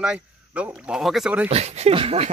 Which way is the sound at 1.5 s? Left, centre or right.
Right.